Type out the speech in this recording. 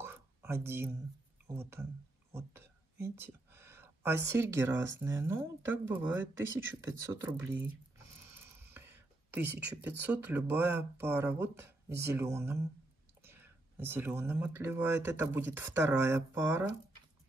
Один. Вот он. Вот, видите? А серьги разные. Ну, так бывает. 1500 рублей. 1500 любая пара. Вот зеленым. Зеленым отливает. Это будет вторая пара.